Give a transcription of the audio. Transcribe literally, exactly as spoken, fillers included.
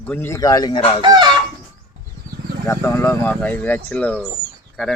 గుంజి కాళింగరాజు. గతంలో మాకు ఐదు లక్షలు. కరెంట్.